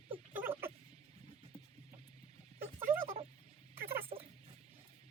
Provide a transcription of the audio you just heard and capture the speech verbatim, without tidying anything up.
음, 네, 한 소리 빼고 다 찾아왔습니다.